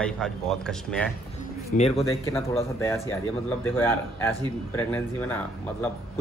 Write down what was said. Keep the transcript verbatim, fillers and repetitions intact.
Wife आज बहुत कष्ट में है, मेरे को देख के ना थोड़ा सा दया सी आ रही है। मतलब देखो यार, ऐसी प्रेगनेंसी में ना मतलब।